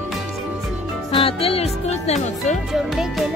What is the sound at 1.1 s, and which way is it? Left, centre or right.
Speech, left.